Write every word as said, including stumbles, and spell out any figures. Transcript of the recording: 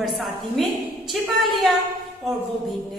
बरसाती में छिपा लिया और वो भीगने।